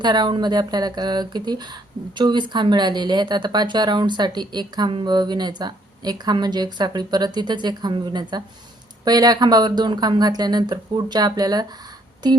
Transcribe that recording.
राऊंडमध्ये आपल्याला किती 24 खांब मिळालेले आहेत. आता पाचव्या राऊंडसाठी एक खांब विणायचा, एक खांब म्हणजे एक साखळी, परत तिथेच एक खांब विणायचा. पहिल्या खांबावर दोन खांब घातल्यानंतर पुढच्या आपल्याला तीन.